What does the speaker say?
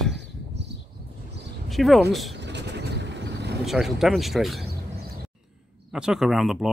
She runs, which I shall demonstrate. I took her round the block.